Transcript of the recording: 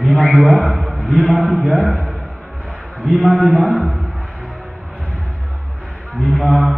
52, 53, 55, 5.